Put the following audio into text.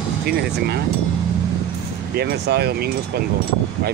Fines de semana, viernes, sábado y domingo es cuando hay.